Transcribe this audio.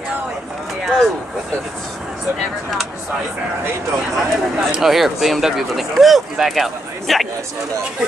Oh, here, BMW building. Woo! Back out.